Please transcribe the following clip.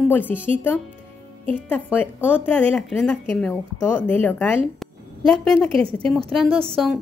Un bolsillito. Esta fue otra de las prendas que me gustó del local. Las prendas que les estoy mostrando son